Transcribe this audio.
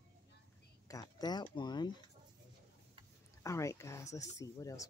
Got that one. All right, guys, let's see what else.